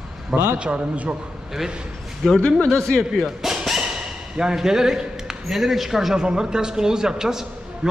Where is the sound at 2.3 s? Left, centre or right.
Left.